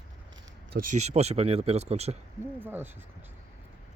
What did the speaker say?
Co 30 po się pewnie dopiero skończy. No zaraz się skończy.